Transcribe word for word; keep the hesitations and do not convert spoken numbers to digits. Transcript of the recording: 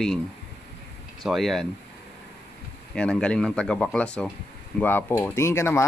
So ayan. Ayan, ang galing ng taga-baklas oh. Gwapo. Tingin ka naman.